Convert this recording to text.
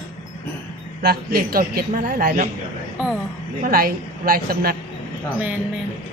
ละเลข97มาหลายๆเนาะ อ๋อ มาหลายหลายสำนัก แมนแมน